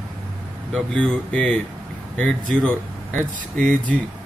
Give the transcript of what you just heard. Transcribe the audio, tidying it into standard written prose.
WA80HAG.